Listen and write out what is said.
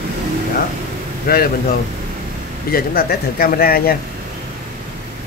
Đó, rơi là bình thường. Bây giờ chúng ta test thử camera nha.